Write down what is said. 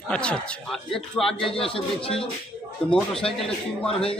আচ্ছা আচ্ছা। আর একটু আগে যে এসে দেখছি তো মোটর সাইকেলে চুরমার হয়ে।